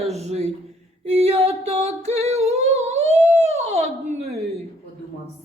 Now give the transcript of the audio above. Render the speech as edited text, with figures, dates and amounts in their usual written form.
Жить. Я такий голодний. Подумав.